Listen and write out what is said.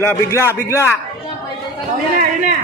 Bigla, bigla, bigla. Yun na, yun na.